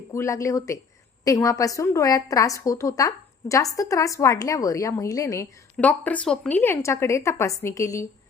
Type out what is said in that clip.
दुखू लागले होते. तेव्हापासून डोळ्यात त्रास होत होता. जास्त त्रास वाढल्यावर या महिलेने डॉक्टर स्वप्नील यांच्याकडे तपासणी केली.